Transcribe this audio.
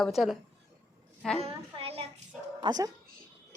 চলো। হ্যাঁ, আসো।